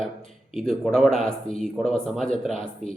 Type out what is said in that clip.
ಇದು ಕೊಡವಡ ಆಸ್ತಿ, ಈ ಕೊಡವ ಸಮಾಜತ್ರ ಆಸ್ತಿ.